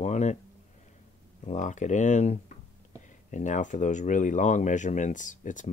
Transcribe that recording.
Want it, lock it in, and now for those really long measurements, it's